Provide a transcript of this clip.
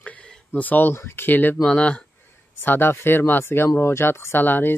Misol kelib mana Sadaf fermasiga murojaat qilsalaringiz.